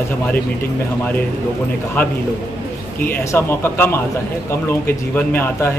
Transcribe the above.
आज हमारे मीटिंग में हमारे लोगों ने कहा भी लोगों कि ऐसा मौका कम आता है, कम लोगों के जीवन में आता है।